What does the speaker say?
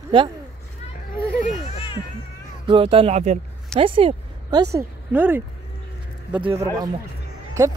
لا روح تعال نلعب يلا. ما يصير ما يصير. نوري بده يضرب عمه. كيف؟